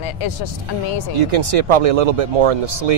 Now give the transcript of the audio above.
It is just amazing. You can see it probably a little bit more in the sleeve.